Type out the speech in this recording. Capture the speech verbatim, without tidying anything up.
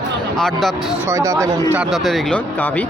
আট দাঁত, ছয় দাঁত এবং চার দাঁতের এগুলো গাভী।